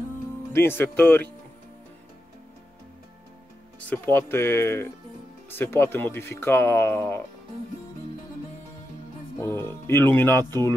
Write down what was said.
Din setări se poate modifica iluminatul.